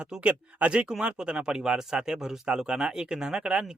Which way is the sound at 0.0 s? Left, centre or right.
Centre.